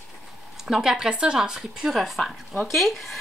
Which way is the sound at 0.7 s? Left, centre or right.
Centre.